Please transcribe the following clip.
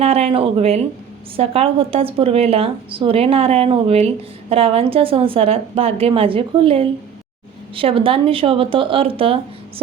नारायण उगवेल, सकाळ होताच पूर्वेला सूर्यनारायण उगवेल, रावांच्या संसारात भाग्य माझे खुलेल. शब्दांनी शोभतो अर्थ.